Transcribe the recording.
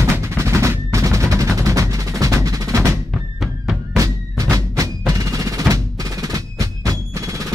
(no speech)